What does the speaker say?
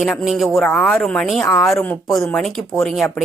நீங்கள் ஒரு 6 மணி 6:30 மணிக்கு போறீங்க.